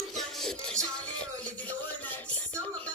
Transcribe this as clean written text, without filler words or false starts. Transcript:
Yani Jale öyle dedi, o önerdi size ama ben.